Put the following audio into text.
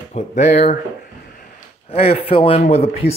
Put there. I fill in with a piece